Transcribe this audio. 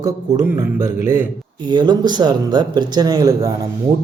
கூடும் நண்பர்களே. எலும்பு சார்ந்த பிரச்சனைகளுக்கான.